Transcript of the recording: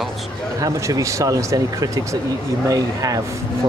How much have you silenced any critics that you may have